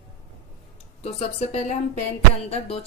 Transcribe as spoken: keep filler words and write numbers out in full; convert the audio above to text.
तो सबसे पहले हम पैन के अंदर दो।